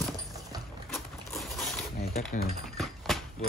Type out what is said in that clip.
Này chắc là.